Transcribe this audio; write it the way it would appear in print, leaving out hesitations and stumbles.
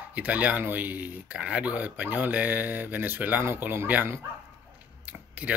Italiano y canario, español, venezolano, colombiano. Quería